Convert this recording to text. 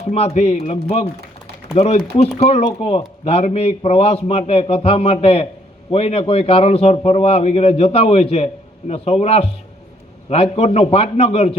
માંથી લગભગ દરરોજ પુષ્કળ લોકો ધાર્મિક પ્રવાસ માટે, કથા માટે, કોઈને કોઈ કારણસર ફરવા વગેરે જતા હોય છે. અને સૌરાષ્ટ્ર રાજકોટનો પાટનગર છે.